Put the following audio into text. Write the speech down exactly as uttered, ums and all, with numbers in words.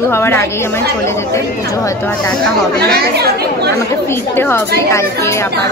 হওয়ার আগেই আমায় চলে যেতে, পুজো হয়তো আর দেখা হবে না, আমাকে ফিরতে হবে কালকে আবার।